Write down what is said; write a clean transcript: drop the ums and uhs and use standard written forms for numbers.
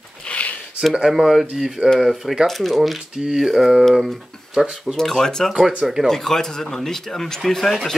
Sind einmal die Fregatten und die, sag's, was waren's? Kreuzer. Kreuzer, genau. Die Kreuzer sind noch nicht am Spielfeld.